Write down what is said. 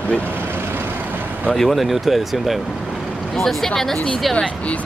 Wait. You want to neuter at the same time? It's the same anesthesia, right?